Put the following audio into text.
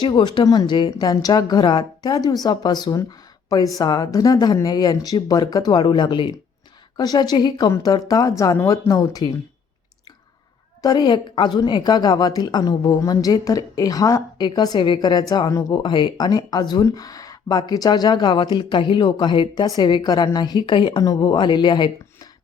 गोष्ट म्हणजे त्यांच्या घरात त्या दिवसापासून पैसा, धनधान्य यांची बरकत वाढू लागली. कशाचीही कमतरता जाणवत नव्हती. तर एक अजून एका गावातील अनुभव म्हणजे तर हा एका सेवेकऱ्याचा अनुभव आहे आणि अजून बाकीच्या ज्या गावातील काही लोक आहेत त्या सेवेकरांनाही काही अनुभव आलेले आहेत.